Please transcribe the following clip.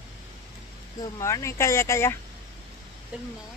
Good morning, Kaya Kaya. Good morning.